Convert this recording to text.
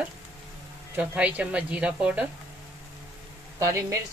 चौथाई चम्मच जीरा पाउडर, काली मिर्च।